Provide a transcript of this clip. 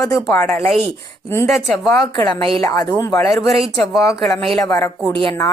பாடலை இந்த செவ்வாய்க்கிழமையில, அதுவும் வளர்பிறை செவ்வாய்க்கிழமையில வரக்கூடிய